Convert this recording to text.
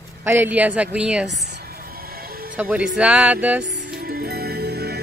Olha ali as aguinhas saborizadas.